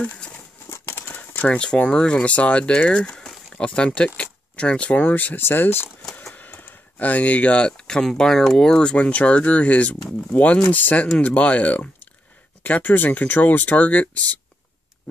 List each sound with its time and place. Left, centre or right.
0.0 s speech: centre
0.7 s a sound: left
1.1 s speech: centre